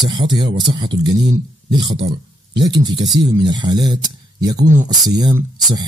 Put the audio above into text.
صحتها وصحة الجنين للخطر. لكن في كثير من الحالات يكون الصيام صحي.